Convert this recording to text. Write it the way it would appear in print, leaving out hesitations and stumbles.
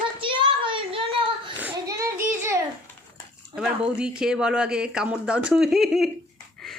এবার বৌদি খেয়ে বলো আগে, কামড় দাও তুমি।